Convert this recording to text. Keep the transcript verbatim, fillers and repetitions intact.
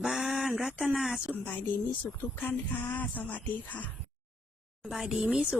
บ้านรัตนาสุขบายดีมีสุขทุกท่านค่ะ สวัสดีค่ะ บายดีมีสุข